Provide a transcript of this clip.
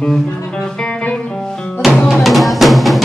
Let's go on.